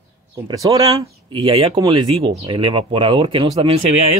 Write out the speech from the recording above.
Compresora y allá, como les digo, el evaporador, que no también se vea.